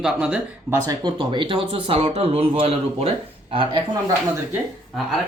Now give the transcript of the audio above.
আপনাদের বাছাই করতে হবে। এটা হচ্ছে সালোয়ারটা লোন ভয়েলের উপরে। আর এখন আমরা আপনাদেরকে আরেক